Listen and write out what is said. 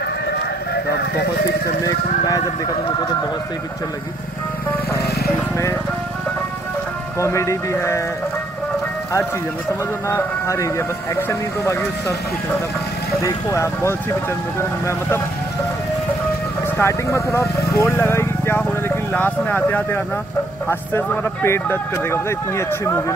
तो बहुत सही पिक्चर, मैं जब देखा तो मेरे को तो बहुत सही पिक्चर लगी। और उसमें कॉमेडी भी है, हर चीज़ है, मतलब समझो ना हर एरिया, बस एक्शन नहीं तो बाकी सब कुछ है। मतलब देखो यार बहुत अच्छी पिक्चर। मेरे को तो मैं मतलब स्टार्टिंग में थोड़ा बोर लगा कि क्या हो रहा है, लेकिन लास्ट में आते आते ना हंसते तुम्हारा पेट दर्द कर देगा, मतलब इतनी अच्छी मूवी।